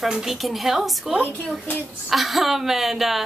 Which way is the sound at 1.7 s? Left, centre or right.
Left.